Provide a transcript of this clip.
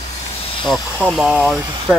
Oh, come on, it's a